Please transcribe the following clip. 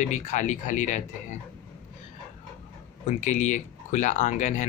भी खाली खाली रहते हैं, उनके लिए खुला आंगन है।